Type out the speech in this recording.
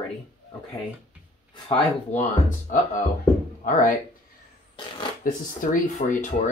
Ready? Okay. Five of Wands. Uh-oh. All right. This is 3 for you, Taurus.